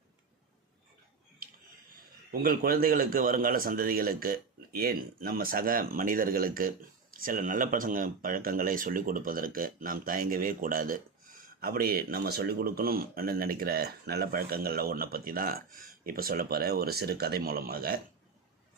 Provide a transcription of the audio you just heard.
உங்கள் குழந்தைகளுக்கு, வருங்கால சந்ததிகளுக்கு, ஏன் நம்ம சக மனிதர்களுக்கு சில நல்ல பழக்கங்களை சொல்லிக் கொடுப்பதற்கு நாம் தயங்கவே கூடாது. அப்படி நம்ம சொல்லிக் கொடுக்கணும் நினைக்கிற நல்ல பழக்கங்களில் ஒன்றை பற்றி தான் இப்போ சொல்ல போகிறேன், ஒரு சிறு கதை மூலமாக.